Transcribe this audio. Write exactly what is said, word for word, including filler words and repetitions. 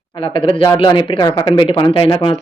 అలా పెద్ద పెద్ద జార్లో అని ఎప్పటికీ పక్కన పెట్టి పనంతా అయినాక.